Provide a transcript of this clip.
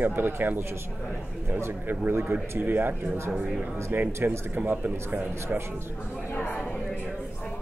Billy Campbell's just, he's a really good TV actor, and so his name tends to come up in these kind of discussions.